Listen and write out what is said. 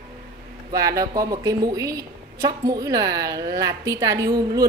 Và nó có một cái mũi, chóp mũi là titanium luôn.